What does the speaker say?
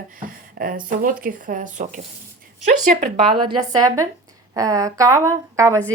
солодких соків. Що ще придбала для себе? Кава. Кава.